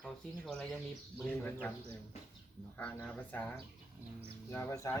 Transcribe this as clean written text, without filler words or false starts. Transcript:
เขาสิ้นเขาอะไรยังมีเหมือน มีประจำเลย พระนาภาษา นาภาษา